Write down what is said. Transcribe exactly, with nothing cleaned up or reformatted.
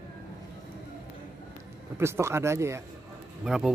Tapi stok ada aja ya. Berapa?